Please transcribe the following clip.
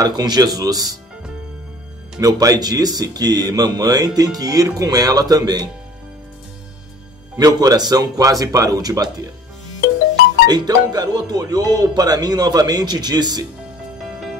Com Jesus. Meu pai disse que mamãe tem que ir com ela também. Meu coração quase parou de bater. Então o garoto olhou para mim novamente e disse: